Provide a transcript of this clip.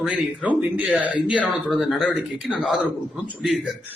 துணை நிற்கிறோம், இந்திய ராணுவத்தோட நடவடிக்கைக்கு நாங்கள் ஆதரவு கொடுக்கிறோம் சொல்லியிருக்காரு.